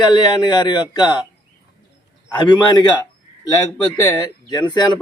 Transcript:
కళ్యాణ్ గారి యొక్క అభిమానిగా లేకపోతే జనసేన.